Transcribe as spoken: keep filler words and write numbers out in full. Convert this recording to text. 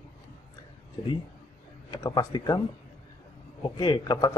Jadi kita pastikan, oke, katakan.